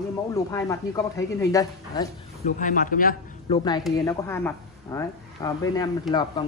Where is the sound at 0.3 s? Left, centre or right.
Centre.